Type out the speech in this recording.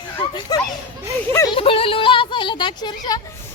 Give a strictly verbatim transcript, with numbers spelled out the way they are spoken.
लुळू लुळू हसायला अक्षरशः.